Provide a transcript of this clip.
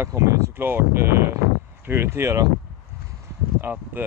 Jag kommer ju såklart prioritera att